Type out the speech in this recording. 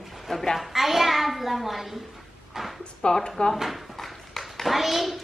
Dobra. A ja dla Molly. Spoczko. Molly.